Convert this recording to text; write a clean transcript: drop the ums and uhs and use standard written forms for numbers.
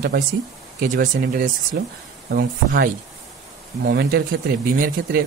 পাইছি, কেজি পার সেন্টিমিটার এসেছিল। এবং ফাই মোমেন্টের ক্ষেত্রে, বিমের ক্ষেত্রে।